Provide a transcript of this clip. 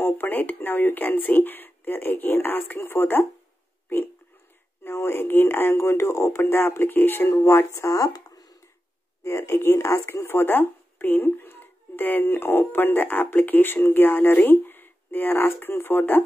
Open it. Now you can see they are again asking for the PIN. Now again I am going to open the application WhatsApp. They are again asking for the PIN. Then open the application gallery. They are asking for the